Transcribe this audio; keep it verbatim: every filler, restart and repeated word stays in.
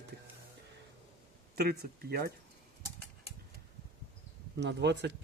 тридцять п'ять на двадцять.